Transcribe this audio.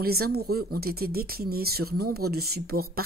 Les amoureux ont été déclinés sur nombre de supports.